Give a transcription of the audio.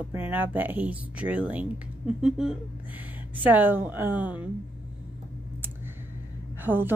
Open, and I bet he's drooling. So, hold